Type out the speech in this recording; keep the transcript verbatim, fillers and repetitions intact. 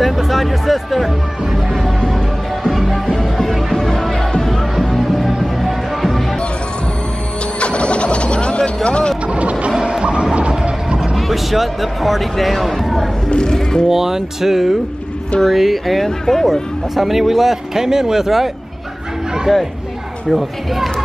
Stand beside your sister. Time to go. We shut the party down. One, two, three, and four. That's how many we left, came in with, right? Okay. You're welcome.